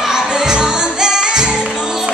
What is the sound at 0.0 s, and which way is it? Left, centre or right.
Music, centre.